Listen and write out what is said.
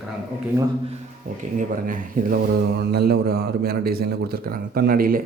ஓகேங்களா? ஓகே, இங்கே பாருங்கள், இதில் ஒரு நல்ல ஒரு அருமையான டிசைனில் கொடுத்துருக்குறாங்க கண்ணாடியிலே.